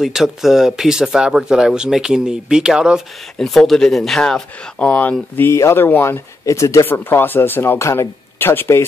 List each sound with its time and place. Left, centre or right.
0.0 s speech: centre
3.3 s speech: centre
4.7 s speech: left
5.5 s speech: left
5.8 s speech: left
6.0 s speech: left
6.9 s speech: left
7.8 s speech: left
8.4 s speech: left